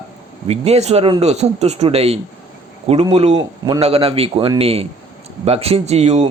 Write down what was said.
విఘ్నేశ్వరుండు సంతుష్టుడై కుడుములు మున్నగనవి కొన్ని భక్షించియు.